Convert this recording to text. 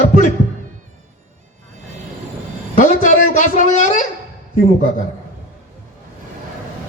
கற்பழிப்பு. கள்ளச்சாராயம் காசுறவன் யாரு? திமுக காரன்.